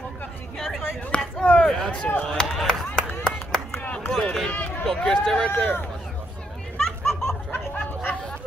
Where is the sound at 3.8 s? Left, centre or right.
Left.